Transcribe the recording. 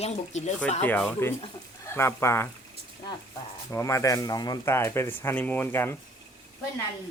ยังบ่กินเลย ก๋วยเตี๋ยวติ ลาบปลา ลาบปลา หัวมาแต่หนองนนใต้ไปฮันนีมูนกัน เพื่อนนั่น